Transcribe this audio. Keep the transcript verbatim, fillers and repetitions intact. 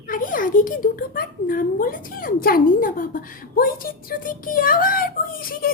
আরে আগে কি দুটো পার্ট নাম বলেছিলাম জানি না বাবা। বৈচিত্র্য থেকে আবার বই এসে গেছে।